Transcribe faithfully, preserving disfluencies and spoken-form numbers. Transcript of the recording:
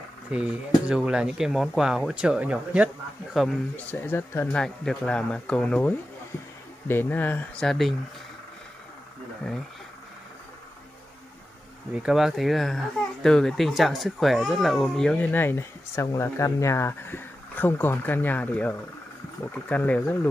Thì dù là những cái món quà hỗ trợ nhỏ nhất, Khâm sẽ rất hân hạnh được làm cầu nối đến uh, gia đình. Đấy. Vì các bác thấy là từ cái tình trạng sức khỏe rất là ốm yếu như này này, xong là căn nhà không còn căn nhà để ở, một cái căn lều rất lụp.